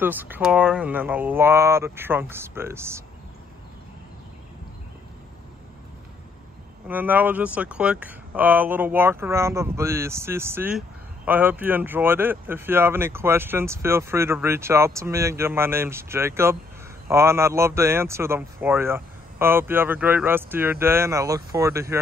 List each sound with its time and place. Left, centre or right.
0.0 s speech: centre
6.9 s speech: centre